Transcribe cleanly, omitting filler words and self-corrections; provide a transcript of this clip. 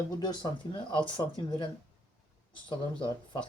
Bu 4 santimi 6 santim veren ustalarımız var. Farklı.